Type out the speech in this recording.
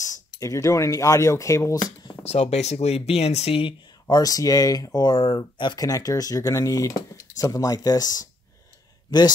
If you're doing any audio cables, so basically BNC, RCA, or F connectors, you're going to need something like this. This